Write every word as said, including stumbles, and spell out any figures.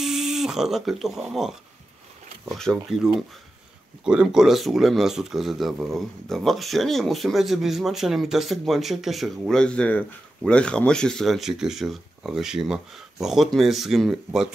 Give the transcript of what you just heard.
חזק לתוך המוח. עכשיו כאילו, קודם כל אסור להם לעשות כזה דבר. דבר שני, הם עושים את זה בזמן שאני מתעסק באנשי קשר. אולי זה, אולי חמש עשרה אנשי קשר, הרשימה. פחות מ-עשרים בטוח.